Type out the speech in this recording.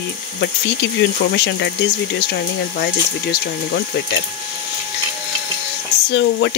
But we give you information that this video is trending and why this video is trending on Twitter. So what